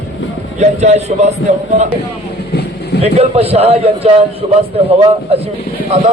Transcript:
यांच्या शुभास्ते व्हावा, विकल्प शहा यांच्या शुभास्ते व्हावा अशी आता.